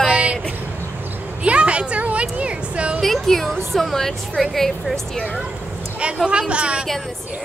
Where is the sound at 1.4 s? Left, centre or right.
Right.